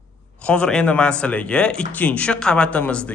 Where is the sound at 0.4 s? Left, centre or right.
Centre.